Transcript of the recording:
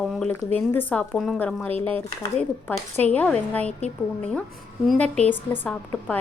உங்களுக்கு வெந்து சாப்பிட்ணுங்கிற மாதிரிலாம் இருக்காது. இது பச்சையாக வெங்காயத்தையும் பூண்டையும் இந்த டேஸ்ட்டில் சாப்பிட்டு.